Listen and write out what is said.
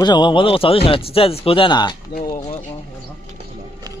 不是我早就行了，在狗在哪？那我拿。